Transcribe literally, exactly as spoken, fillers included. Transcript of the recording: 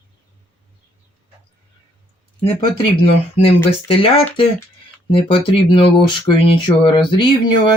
Не потрібно ним вистеляти, не потрібно ложкою нічого розрівнювати.